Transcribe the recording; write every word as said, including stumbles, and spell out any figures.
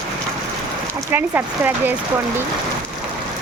అట్లనే సబ్స్క్రైబ్ చేసుకోండి.